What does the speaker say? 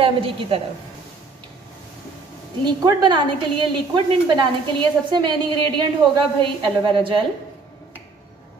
Remedy की तरफ। Liquid बनाने के लिए, लिक्विड मिंट बनाने के लिए सबसे मेन इंग्रेडिएंट होगा भाई aloe vera gel.